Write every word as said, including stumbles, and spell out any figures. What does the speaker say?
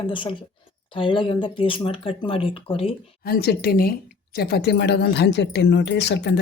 ಒಂದು ಸ್ವಲ್ಪ ತೆಳ್ಳಗೆ ಒಂದು ಪೀಸ್ ಮಾಡಿ ಕಟ್ ಮಾಡಿ ಇಟ್ಕೊರಿ. ಹಂಚಿಟ್ಟಿನಿ, ಚಪಾತಿ ಮಾಡೋದೊಂದು ಹಂಚಿಟ್ಟಿನಿ ನೋಡಿರಿ. ಸ್ವಲ್ಪ.